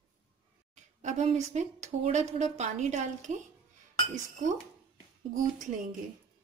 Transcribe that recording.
अब हम इसमें थोड़ा थोड़ा पानी डाल के इसको गूंथ लेंगे।